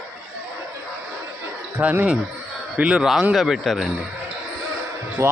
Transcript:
కానీ వీళ్ళు రాంగ్గా పెట్టారండి.